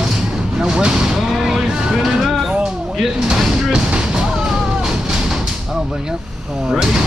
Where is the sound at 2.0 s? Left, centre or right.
Centre.